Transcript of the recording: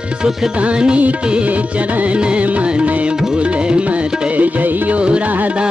सुखदानी के चरण मन भूल मत जइयो राधा।